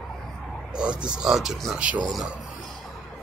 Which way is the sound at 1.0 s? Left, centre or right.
Centre.